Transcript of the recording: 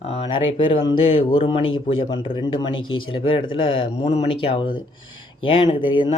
நிறைய பேர் வந்து 1 மணிக்கு பூஜை பண்ணுற, 2 மணிக்கு, சில பேர் இடத்துல 3 மணிக்கு ஆகுது. ஏன் எனக்கு தெரியுதுன்னா,